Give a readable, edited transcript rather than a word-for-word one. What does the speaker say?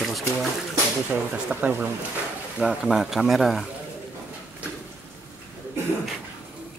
Bosku ya. Tapi saya udah stuck tapi belum nggak kena kamera.